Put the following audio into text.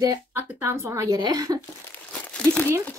De attıktan sonra yere geçelim.